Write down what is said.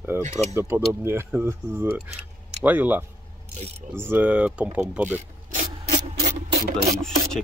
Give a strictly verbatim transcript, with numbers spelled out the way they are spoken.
E, Prawdopodobnie z... Why you laugh? Z pompą wody. Tutaj już.